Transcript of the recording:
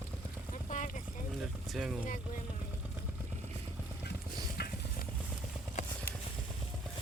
চেঙ্গু।